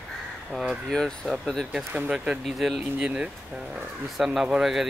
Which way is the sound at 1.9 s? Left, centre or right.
Centre.